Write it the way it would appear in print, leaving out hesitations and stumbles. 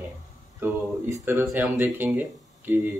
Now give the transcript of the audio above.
तो इस तरह से हम देखेंगे कि।